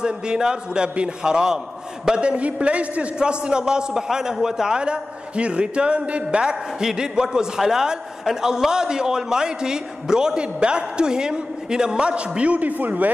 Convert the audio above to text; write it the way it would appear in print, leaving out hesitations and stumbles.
Dinars would have been haram. But then he placed his trust in Allah subhanahu wa ta'ala. He returned it back. He did what was halal. And Allah the Almighty brought it back to him in a much beautiful way.